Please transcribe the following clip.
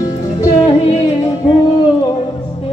कहीं भूल।